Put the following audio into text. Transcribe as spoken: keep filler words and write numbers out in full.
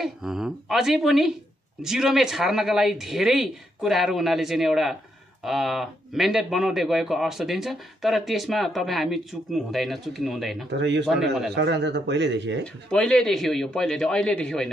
अझै पनि जिरोमै छार्नका लागि धेरै कुराहरू उनीहरूले चाहिँ एउटा म्यान्डेट बनाउँदै गएको अवस्था दिन्छ। तर त्यसमा तपाईँ हामी चुक्नु हुँदैन, चुक्नु हुँदैन। तर यो षड्यन्त्र त पहिल्यैदेखि है, पहिल्यैदेखि हो, यो पहिल्यैदेखि, अहिलेदेखि होइन।